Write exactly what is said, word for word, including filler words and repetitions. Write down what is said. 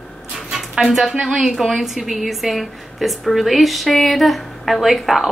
I'm definitely going to be using this Brulee shade. I like that a